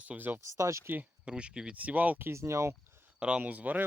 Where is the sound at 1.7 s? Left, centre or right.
Right.